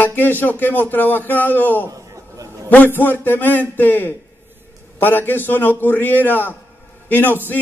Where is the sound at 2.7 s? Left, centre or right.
Left.